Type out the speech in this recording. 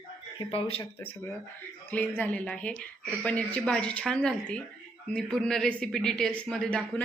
हे पाहू शकता, सगळं क्लीन झालेलं आहे. तर पनीरची भाजी छान झाली. मी पूर्ण रेसिपी डिटेल्समध्ये दाखवून.